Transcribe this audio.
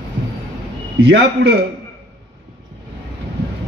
यापुढं.